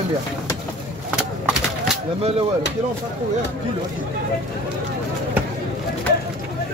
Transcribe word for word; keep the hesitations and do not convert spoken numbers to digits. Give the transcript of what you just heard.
لا ما لا والو، كيلو ونص خويا، كيلو أكيد.